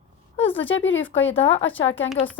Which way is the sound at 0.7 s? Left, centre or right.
Left.